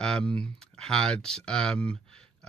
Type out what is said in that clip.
had.